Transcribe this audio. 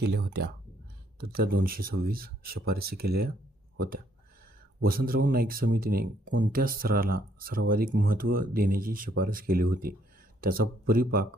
केल्या होत्या? तर त्या 226 शिफारसी केल्या होत्या. वसंतराव नाईक समितीने कोणत्या स्तराला सर्वाधिक महत्त्व देण्याची शिफारस केली होती? त्याचा परिपाक.